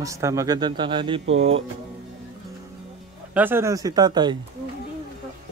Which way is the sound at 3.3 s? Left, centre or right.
Centre.